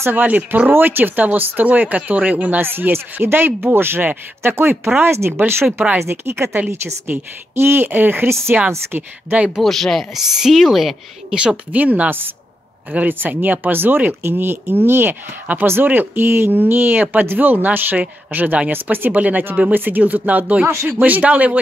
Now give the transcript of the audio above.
Голосовали против того строя, который у нас есть. И дай Боже, в такой праздник, большой праздник, и католический, и христианский, дай Боже силы, и чтоб він нас, как говорится, не опозорил и не опозорил и не подвел наши ожидания. Спасибо, Лена, тебе. Мы сидели тут на одной. Мы Наши дети. Ждали.